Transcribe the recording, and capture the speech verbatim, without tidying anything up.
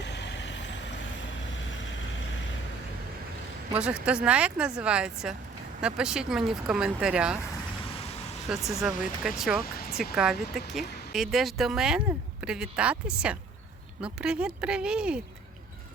Може, хто знає, як називається? Напишіть мені в коментарях, що це за вид качок. Цікаві такі. Йдеш до мене привітатися? Ну, привіт, привіт!